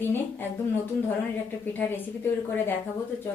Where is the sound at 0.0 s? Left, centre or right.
Centre.